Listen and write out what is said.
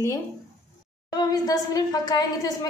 लिए। जब हम इस 10 मिनट पकाएंगे तो इसमें।